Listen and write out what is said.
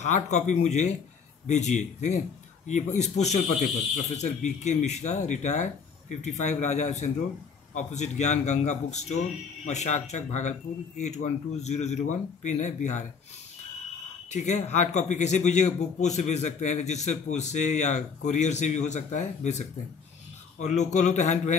Hard copy मुझे भेजिए, ठीक है। ये इस पोस्टल पते पर, professor BK Mishra, retired, 55 Raja Hussain road, opposite Gyan Ganga book store, Mashak Chak, Bhagalpur 812001, pin है, बिहार है, ठीक है। हार्ड कॉपी कैसे भेजिएगा? बुक पोस्ट से भेज सकते हैं, रजिस्टर पोस्ट से या कोरियर से भी हो सकता है, भेज सकते हैं। और लोकल हो तो hand to hand.